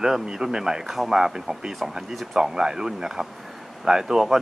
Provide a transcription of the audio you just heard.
เริ่มมีรุ่นใหม่ๆเข้ามาเป็นของปี 2022 หลายรุ่นนะครับ หลายตัวก็